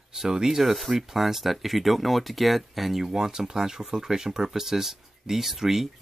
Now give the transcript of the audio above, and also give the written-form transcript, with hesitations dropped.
So these are the three plants that if you don't know what to get and you want some plants for filtration purposes, these three